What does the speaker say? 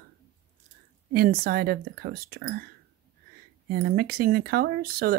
Inside of the coaster. And I'm mixing the colors so that